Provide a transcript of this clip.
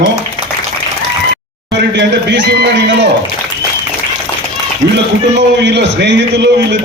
రెడ్డి అంటే బీసీ ఉన్నాడు ఈయనలో. వీళ్ళ కుటుంబం, వీళ్ళ స్నేహితులు, వీళ్ళ.